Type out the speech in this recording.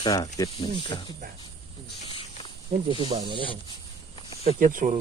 9719 เงิน 70 บาทมาได้ผมก็70